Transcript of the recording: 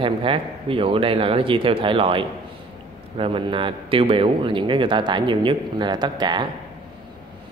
Thêm khác, ví dụ đây là nó chia theo thể loại, rồi mình tiêu biểu là những cái người ta tải nhiều nhất, này là tất cả.